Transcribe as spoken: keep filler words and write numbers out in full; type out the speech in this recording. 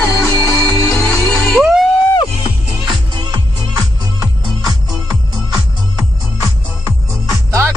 Tak.